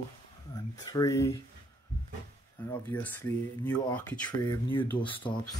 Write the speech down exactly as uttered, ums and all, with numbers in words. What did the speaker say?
and three, and obviously new architrave, new door stops.